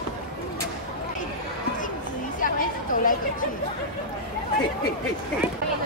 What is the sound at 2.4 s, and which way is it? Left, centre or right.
Chatter, left.